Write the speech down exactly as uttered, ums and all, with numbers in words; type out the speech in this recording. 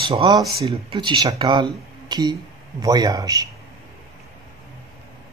Sera, c'est le petit chacal qui voyage.